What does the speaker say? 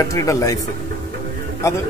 ബാറ്ററിയുടെ ലൈഫ് അത്.